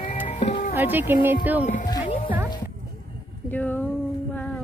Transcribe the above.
Arje kimi atum. Jo, wow.